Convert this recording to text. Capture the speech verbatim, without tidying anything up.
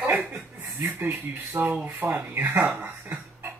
You think you so funny, huh?